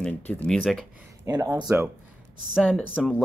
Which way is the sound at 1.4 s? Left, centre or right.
Right.